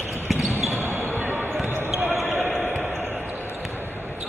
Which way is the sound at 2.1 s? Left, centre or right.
Centre.